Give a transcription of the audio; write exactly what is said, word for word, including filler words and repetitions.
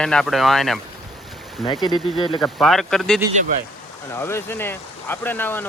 એને આપણે એને મેકી દીધી છે, એટલે કે પાર્ક કરી દીધી છે ભાઈ. અને હવે છે ને આપણે નાવાનું.